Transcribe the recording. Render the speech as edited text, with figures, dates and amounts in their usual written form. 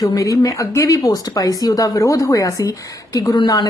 میری، میں اگے وی پوسٹ پائی سی، اوہدا ورودھ ہویا سی کہ گرو نانک۔